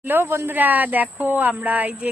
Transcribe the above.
hello বন্ধুরা, দেখো আমরা এই যে